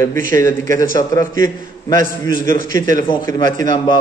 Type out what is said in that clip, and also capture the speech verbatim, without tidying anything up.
Bir şey də diqqətə çatdıraq ki, məhz yüz qırx iki telefon xidməti ilə bağlı.